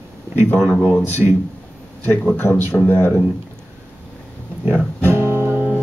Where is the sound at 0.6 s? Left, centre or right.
Centre.